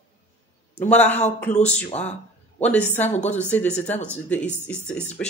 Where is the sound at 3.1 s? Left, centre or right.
Left.